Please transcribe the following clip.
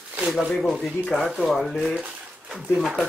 E l'avevo dedicato alle democrazie.